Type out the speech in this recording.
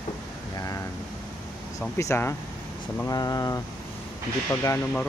Yan. Sa umpisa, sa mga hindi pa gaano marunong.